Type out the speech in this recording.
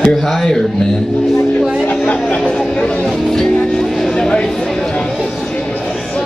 You're hired, man.